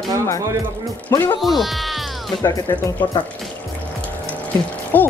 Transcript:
Mau 50. Mau 50? Bentar kita hitung kotak. Oh.